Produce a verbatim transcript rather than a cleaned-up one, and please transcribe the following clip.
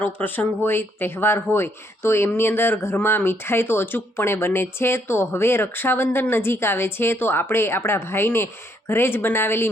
પ્રસંગ હોય, તહેવાર હોય તો એમની અંદર ઘરમાં મીઠાઈ તો અચૂકપણે બને જ છે. તો હવે રક્ષાબંધન નજીક આવે છે, તો આપણે આપણા ભાઈને ઘરે જ બનાવેલી.